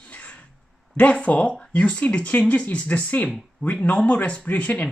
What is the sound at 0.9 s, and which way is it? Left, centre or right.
Speech, left.